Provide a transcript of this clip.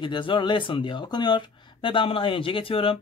Yazıyor. Listen diye okunuyor. Ve ben buna ing getiriyorum.